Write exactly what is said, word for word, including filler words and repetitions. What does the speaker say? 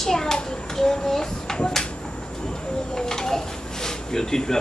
How to do this one. We do this. You gonna teach me how